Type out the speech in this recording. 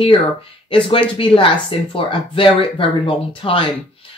Here is going to be lasting for a very, very long time.